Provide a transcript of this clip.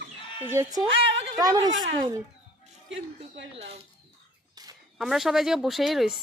এই যে হচ্ছে প্রাইমারি স্কুল। আমরা সবাই যে বসেই রয়েছি।